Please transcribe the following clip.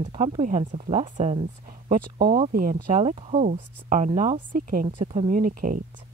Comprehensive lessons which all the angelic hosts are now seeking to communicate.